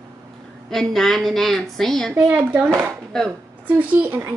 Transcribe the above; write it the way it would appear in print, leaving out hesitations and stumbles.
And 99 cents. They had donut, Oh. sushi, and ice.